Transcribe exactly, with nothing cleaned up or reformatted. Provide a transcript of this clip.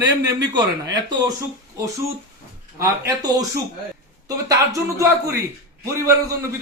এমনি এমনি করে না, এত অসুখ ওষুধ আর এত অসুখ। তবে তার জন্য দোয়া করি, পরিবারের জন্য।